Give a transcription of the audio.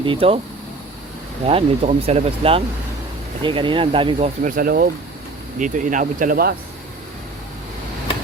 Dito. Yan, dito kami sa labas lang. Kasi kanina ang daming customer sa loob. Dito inabot sa labas.